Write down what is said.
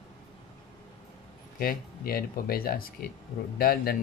Okey, dia ada perbezaan sikit. Huruf dal dan